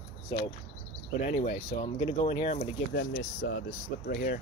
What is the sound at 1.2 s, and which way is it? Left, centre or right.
Speech, left.